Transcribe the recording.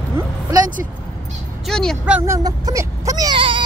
응? 블란치, 주니어, run, run, run. Come here, come here.